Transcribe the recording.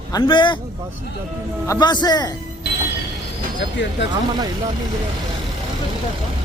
அன்பு அப்பாஸே. ஆமாண்ணா, எல்லாருமே.